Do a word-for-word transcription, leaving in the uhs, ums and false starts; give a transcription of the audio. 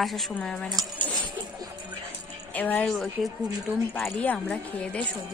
আসার সময় হবে না। এবার ওকে ঘুম টুম পাড়িয়ে আমরা খেয়ে দিয়ে শোবো।